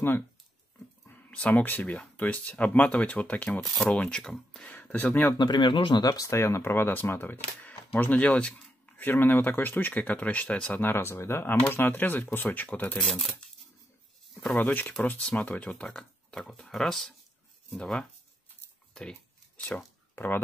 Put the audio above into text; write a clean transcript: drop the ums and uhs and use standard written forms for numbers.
Само к себе. То есть обматывать вот таким вот рулончиком. То есть вот мне, вот, например, нужно, да, постоянно провода сматывать. Можно делать фирменной вот такой штучкой, которая считается одноразовой, да, а можно отрезать кусочек вот этой ленты. И проводочки просто сматывать вот так. Так вот. Раз, два, три. Все. Провода.